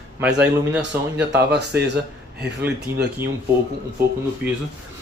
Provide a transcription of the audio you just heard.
Mas a iluminação ainda estava acesa, refletindo aqui um pouco no piso.